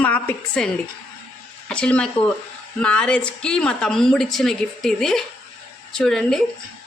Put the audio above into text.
మా పిక్స్ అండి. యాక్చువల్లీ మాకు మ్యారేజ్కి మా తమ్ముడు ఇచ్చిన గిఫ్ట్ ఇది. చూడండి.